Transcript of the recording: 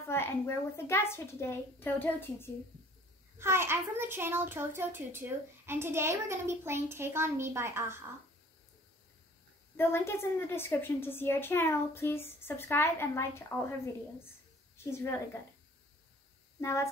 And we're with a guest here today, Toto Tutu. Hi, I'm from the channel Toto Tutu, and today we're going to be playing Take On Me by a-ha. The link is in the description to see her channel. Please subscribe and like to all her videos. She's really good. Now let's